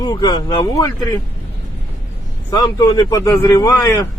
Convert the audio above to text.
Сука, на Вольтрі. Сам того не подозріває.